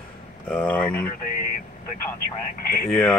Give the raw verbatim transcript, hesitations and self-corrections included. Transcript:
Um, Under the, the contract. Yeah.